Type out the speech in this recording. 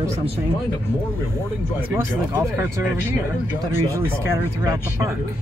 Or something. Find a more rewarding driving Most of the golf carts are over here that are usually scattered throughout the park.